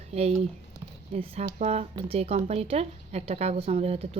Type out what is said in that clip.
এই সাফা যে কোম্পানিটার একটা কাগজ আমাদের হাতে।